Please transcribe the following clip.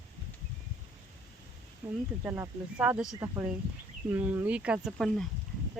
म्हणते त्याला आपलं साधं सीताफळ आहे, इकाचं पण नाही.